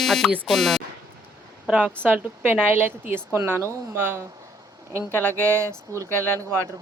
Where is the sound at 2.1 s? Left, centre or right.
Right.